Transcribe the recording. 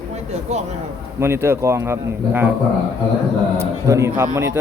มอนิเตอร์กล้องนะครับ มอนิเตอร์กลองครับนี่ และขอกราบอาราธนา ตัวนี้ครับมอนิเตอร์